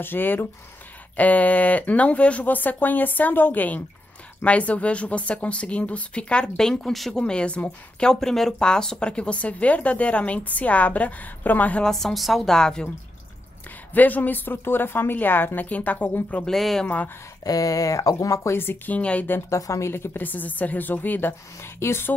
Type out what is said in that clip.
Não vejo você conhecendo alguém, mas eu vejo você conseguindo ficar bem contigo mesmo, que é o primeiro passo para que você verdadeiramente se abra para uma relação saudável. Vejo uma estrutura familiar, né? Quem tá com algum problema, alguma coisiquinha aí dentro da família que precisa ser resolvida, isso.